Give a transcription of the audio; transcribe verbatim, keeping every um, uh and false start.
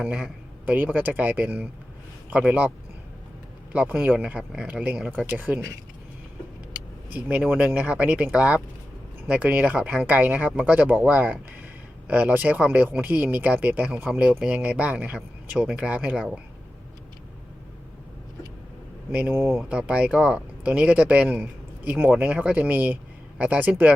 นะฮะ ตัวนี้มันก็จะกลายเป็นความเร็วรอบรอบเครื่องยนต์นะครับอ่าเราเร่งแล้วก็จะขึ้น อีกเมนูหนึ่งนะครับ อันนี้เป็นกราฟ ในกรณีเราขับทางไกลนะครับ มันก็จะบอกว่าเออเราใช้ความเร็วคงที่มีการเปลี่ยนแปลงของความเร็วเป็นยังไงบ้างนะครับ โชว์เป็นกราฟให้เรา เมนูต่อไปก็ตัวนี้ก็จะเป็นอีกโหมดหนึงนะครับ ก็จะมีอัตราสิ้นเปลือง